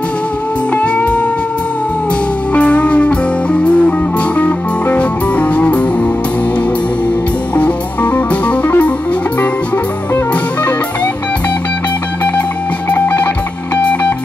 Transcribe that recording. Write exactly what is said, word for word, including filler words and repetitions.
(no speech)